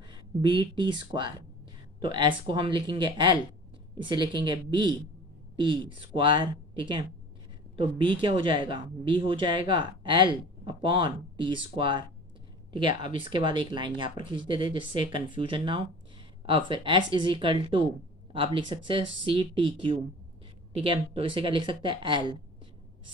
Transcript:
B T square. तो S को हम लिखेंगे एल, इसे लिखेंगे B T square, ठीक है। तो बी क्या हो जाएगा, बी हो जाएगा L upon T square, ठीक है। अब इसके बाद एक लाइन यहाँ पर खींच देते हैं जिससे कंफ्यूजन ना हो। अब फिर S is equal to आप लिख सकते हैं C T cube, ठीक है। तो इसे क्या लिख सकते हैं, एल।